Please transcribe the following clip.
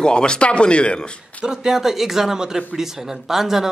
अवस्था पनि हो। हेर्नुहोस्, तर त्यहाँ त एकजना मात्रै पीडित छैनन्, पाँचजना।